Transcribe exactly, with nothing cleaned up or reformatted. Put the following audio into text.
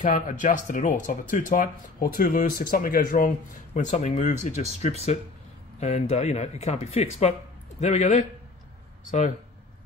Can't adjust it at all. It's either too tight or too loose. If something goes wrong, when something moves, it just strips it, and uh, you know, it can't be fixed. But there we go there. So.